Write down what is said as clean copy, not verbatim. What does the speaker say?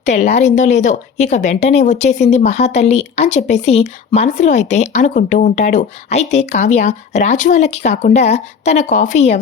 తెల్లారిందో లేదో ఇక వెంటనే వచ్చేసింది మహాతల్లి అని చెప్పేసి మనసులో అయితే అనుకుంటూ ఉంటాడు. అయితే కావ్య రాజు వాళ్ళకి కాకుండా తన కాఫీ.